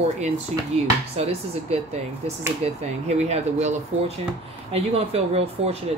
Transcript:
Into you. So this is a good thing. This is a good thing. Here we have the Wheel of Fortune, and you're going to feel real fortunate.